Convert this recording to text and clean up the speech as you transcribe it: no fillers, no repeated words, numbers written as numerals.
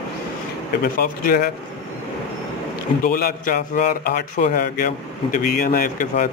इसमें फर्स्ट जो है 2,50,800 है गया, डिवीजन है इसके साथ।